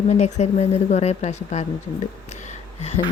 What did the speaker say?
Excitement എന്നൊരു കുറേ പ്രാവശ്യം പറഞ്ഞിട്ടുണ്ട്.